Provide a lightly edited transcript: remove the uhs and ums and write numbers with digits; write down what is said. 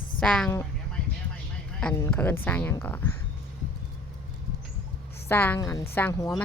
สร้าง อันเขาเอิ้นสร้างหยังก็ สร้างหัวมัน